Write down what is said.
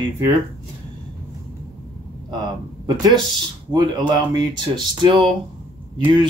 Here. But this would allow me to still use